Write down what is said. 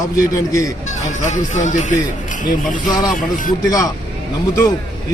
చేయడానికి ఆయన సహకరిస్తారని చెప్పి మేము మనసారా మనస్ఫూర్తిగా నమ్ముతూ.